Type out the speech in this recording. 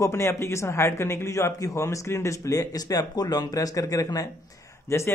अपने application hide करने के लिए जो आपकी home screen display है इस पे आपको लॉन्ग प्रेस करके रखना है। जैसे।